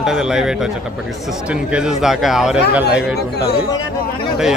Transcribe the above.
ఉంటుంది live weight వచ్చేటప్పటికి 16 kgs దాకా యావరేజ్గా లైవ్ వెయిట్ ఉంటుంది. అంటే.